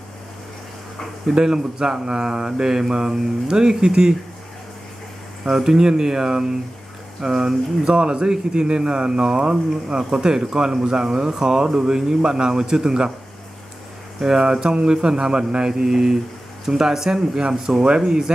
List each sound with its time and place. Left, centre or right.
1.3 s speech: right
5.5 s speech: centre
7.8 s a man's voice: right
14.4 s speech: right; by 17.8 s centre
17.8 s speech: right